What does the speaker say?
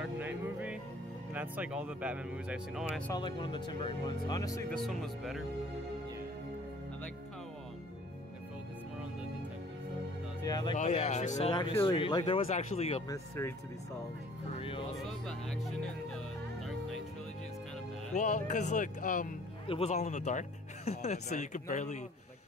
Dark Knight movie, and that's like all the Batman movies I've seen. Oh, and I saw like one of the Tim Burton ones. Honestly, this one was better. Yeah. I like how it focused more on the detective stuff. Yeah, I like how they actually solved it actually, like there was actually a mystery to be solved. For real. Also, the action in the Dark Knight trilogy is kind of bad. Well, cause look, it was all in the dark, so you could barely. No, like.